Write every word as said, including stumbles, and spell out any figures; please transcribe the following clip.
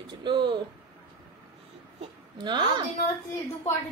ଲୋ ନା। ଦିନ ରାତି ଧୂପ।